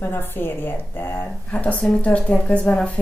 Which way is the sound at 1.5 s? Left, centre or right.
Centre.